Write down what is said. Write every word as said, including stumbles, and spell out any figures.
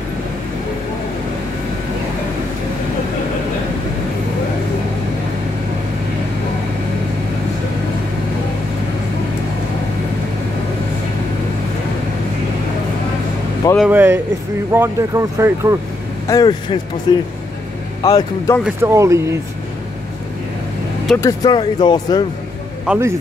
By the way, if you want to come straight to any Trainspotting, I come Doncaster or Leeds. Doncaster is awesome, and Leeds is